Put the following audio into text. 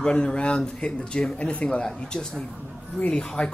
Running around, hitting the gym, anything like that. You just need really high